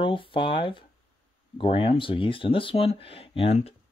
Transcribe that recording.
5 grams of yeast in this one and